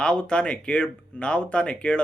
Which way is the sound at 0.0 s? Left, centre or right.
Left.